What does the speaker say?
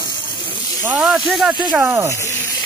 हाँ ठीक है, ठीक है, हाँ।